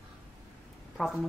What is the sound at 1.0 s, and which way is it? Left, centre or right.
Speech, centre.